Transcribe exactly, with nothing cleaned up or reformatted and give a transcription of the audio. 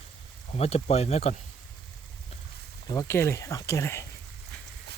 ผมว่าจะปล่อยไว้ก่อน หรือว่าแก้เลยเอาแก้เลย